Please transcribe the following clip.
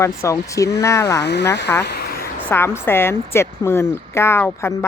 2 ชิ้นหน้าหลังนะคะ 379,000